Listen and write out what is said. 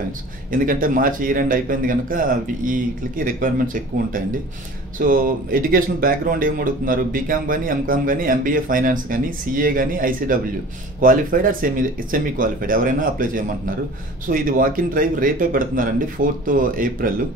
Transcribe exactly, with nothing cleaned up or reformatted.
ఎందుకంటే March year end అయిపోయింది కనుక ఈ వీటికి రిక్వైర్మెంట్స్ ఎక్కువ ఉంటాయండి. So education background ఏం అడుగుతున్నారు? బీకామ్ కానీ, ఎంకామ్ కానీ, ఎంబీఏ ఫైనాన్స్ కానీ, సిఏ కానీ, I C W qualified or semi semi qualified ఎవరైనా అప్లై చేయమంటున్నారు. సో ఇది వాకిన్ డ్రైవ్ రేపే పెడుతున్నారండి, ఫోర్త్ ఏప్రిల్.